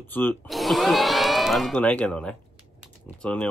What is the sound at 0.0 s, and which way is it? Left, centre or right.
Speech, centre.